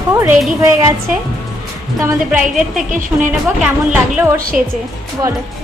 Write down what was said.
ও ready হয়ে গেছে। তো আমাদের ব্রাইডের থেকে শুনে নেব কেমন লাগলো ওর সেজে, বলো।